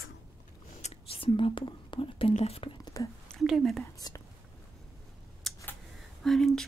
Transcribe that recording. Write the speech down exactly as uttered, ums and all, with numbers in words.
Just some rubble, what I've been left with, but I'm doing my best. Well, enjoy.